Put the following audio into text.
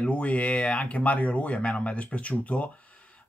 Lui e anche Mario Rui, a me non mi è dispiaciuto.